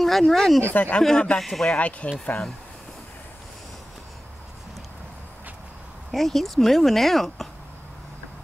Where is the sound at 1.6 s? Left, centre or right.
Left.